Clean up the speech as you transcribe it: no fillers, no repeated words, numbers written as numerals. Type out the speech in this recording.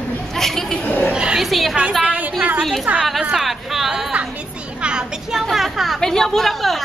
ปี4ค่ะอาจารย์ปี4ค่ะรัฐศาสตร์ค่ะ รัฐศาสตร์ปี4ค่ะ ไปเที่ยวมาค่ะ ไปเที่ยวภูทับเบิก